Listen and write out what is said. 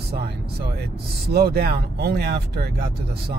Sign. So it slowed down only after it got to the sign.